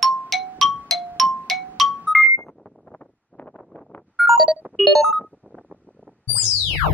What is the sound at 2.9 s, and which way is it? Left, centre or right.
Wind noise, left.